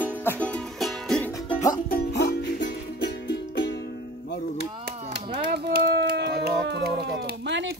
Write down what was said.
Ha, ha. Māuruuru. Bravo. Magnifique.